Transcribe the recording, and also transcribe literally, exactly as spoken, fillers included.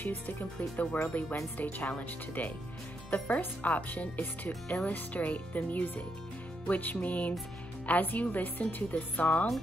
Choose to complete the Worldly Wednesday challenge today. The first option is to illustrate the music, which means as you listen to the song,